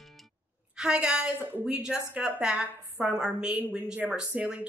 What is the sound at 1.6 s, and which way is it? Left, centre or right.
Speech, centre.